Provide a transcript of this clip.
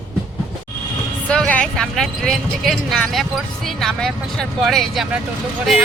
So guys, আমরা train থেকে নামে পড়ছি। নামে পড়ার পরে এই যে আমরা টোটো করে।